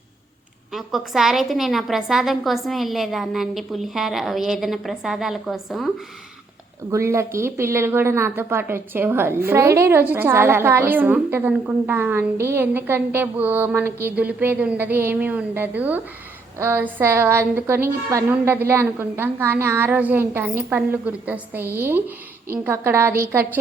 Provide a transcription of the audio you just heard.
ఒక్కొక్కసారి అయితే నేను ఆ ప్రసాదం కోసం వెళ్ళేదాన్ని అండి, పులిహోర ఏదైనా ప్రసాదాల కోసం గుళ్ళకి. పిల్లలు కూడా నాతో పాటు వచ్చేవాళ్ళు. ఫ్రైడే రోజు చాలా ఖాళీ ఉంటుంది అనుకుంటామండి, ఎందుకంటే మనకి దులిపేది ఉండదు, ఏమీ ఉండదు. అందుకని పని ఉండదులే అనుకుంటాం. కానీ ఆ రోజు ఏంటి అన్ని పనులు గుర్తొస్తాయి. ఇంకా అక్కడ అది కట్.